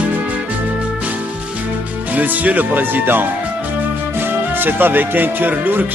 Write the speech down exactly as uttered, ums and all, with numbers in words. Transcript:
Monsieur le Président, c'est avec un cœur lourd.